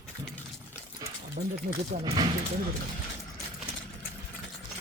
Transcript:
ఆ బండి ఎట్లా చెప్పాను, బండి పెట్టుకో.